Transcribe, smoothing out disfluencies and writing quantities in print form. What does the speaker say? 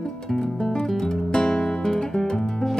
(no speech)